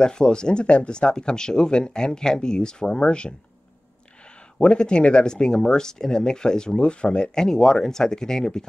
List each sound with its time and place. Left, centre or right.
0.0 s speech: centre
4.6 s speech: left